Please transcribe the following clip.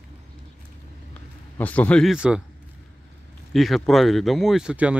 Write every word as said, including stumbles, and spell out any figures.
Остановиться. Их отправили домой с Татьяной.